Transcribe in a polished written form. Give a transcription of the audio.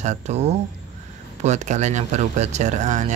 1. Buat kalian yang baru belajar.